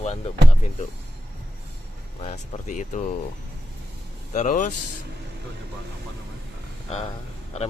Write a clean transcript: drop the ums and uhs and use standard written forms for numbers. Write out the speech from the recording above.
Untuk buka pintu. Nah, seperti itu. Terus Itu coba apa namanya? Rem.